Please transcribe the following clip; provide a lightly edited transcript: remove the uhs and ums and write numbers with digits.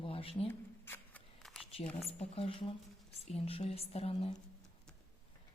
Уважні. Ще раз покажу з іншої сторони.